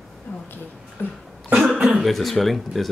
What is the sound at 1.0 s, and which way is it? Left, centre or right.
Cough, left.